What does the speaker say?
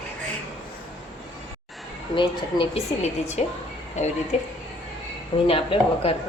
મેં ચટણી પીસી લીધી છે આવી રીતે. એને આપણે વઘાર.